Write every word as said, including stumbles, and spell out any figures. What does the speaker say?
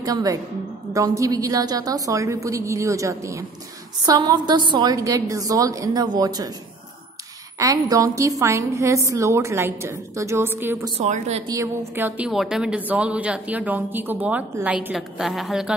Become wet. Donkey भी गीला हो जाता है और सॉल्ट भी पूरी गीली हो जाती है। Some of the salt get dissolve in the water and donkey find his load lighter. तो जो उसके ऊपर सॉल्ट रहती है वो क्या होती है, वाटर में डिजोल्व हो जाती है और डोंकी को बहुत लाइट लगता है, हल्का।